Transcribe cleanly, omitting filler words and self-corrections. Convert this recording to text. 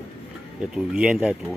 De tu vivienda, de tu